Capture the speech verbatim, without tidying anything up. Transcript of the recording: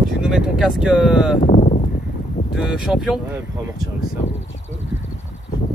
Tu nous mets ton casque euh, de champion? Ouais, pour amortir le cerveau un petit peu.